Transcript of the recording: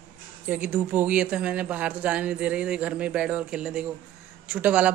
क्योंकि धूप हो गई है तो मैंने बाहर तो जाने नहीं दे रही, तो घर में बैट बॉल खेलने। देखो छोटा वाला।